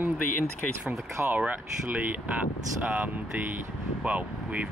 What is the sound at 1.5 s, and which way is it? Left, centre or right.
Speech, right.